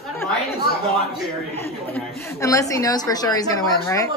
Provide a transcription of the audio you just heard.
Mine is not very appealing, actually. Unless he knows for sure he's going to win, right?